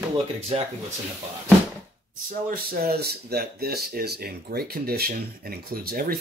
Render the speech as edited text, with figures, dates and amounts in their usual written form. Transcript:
A look at exactly what's in the box. The seller says that this is in great condition and includes everything.